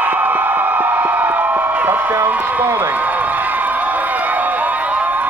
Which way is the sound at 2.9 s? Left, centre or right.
Right.